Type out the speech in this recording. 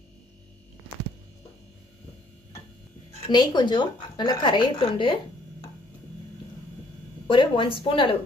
நெய் கொஞ்சம் நல்லா கரையட்டுண்டு ஒரு 1 ஸ்பூன் அளவுக்கு.